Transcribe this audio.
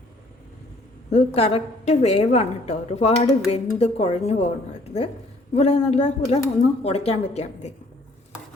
ഇത് കറക്റ്റ് വേവാണ് കേട്ടോ. ഒരുപാട് വെന്ത് കുഴഞ്ഞു പോകരുത്. ഇതുപോലെ നല്ല പോലെ ഒന്ന് ഉടയ്ക്കാൻ പറ്റിയാൽ മതി.